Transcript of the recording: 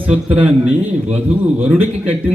సూత్రాన్ని వధువు వరుడికి కట్టిన.